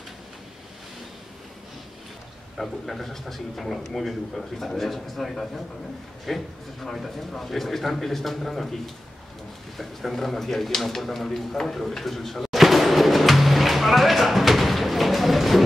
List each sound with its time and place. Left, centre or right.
2.5 s a man's voice: centre
11.7 s music: centre